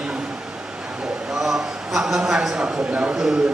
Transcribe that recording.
ครับผมก็ความท้าทายสำหรับผมแล้วคือ